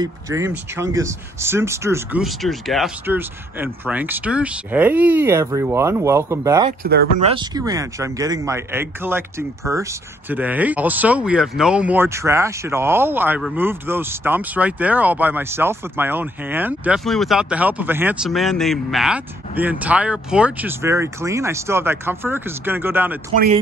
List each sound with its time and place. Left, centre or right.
0.0 s speech: centre
23.3 s speech: right